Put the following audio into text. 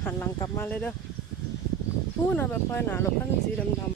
หันหลังกลับมาเลยเด้อ พูดนะแบบปล่อยหนารถคันสีดำๆ